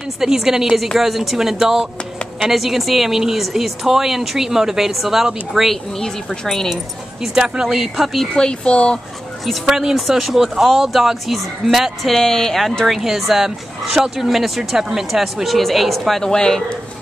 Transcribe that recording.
That he's going to need as he grows into an adult. And as you can see, I mean, he's toy and treat motivated, so that'll be great and easy for training. He's definitely puppy playful. He's friendly and sociable with all dogs he's met today and during his shelter administered temperament test, which he has aced, by the way.